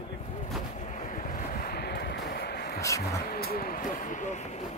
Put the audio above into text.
Кошмар.